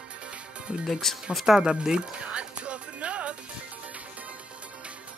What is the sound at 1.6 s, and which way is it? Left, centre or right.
Music, right.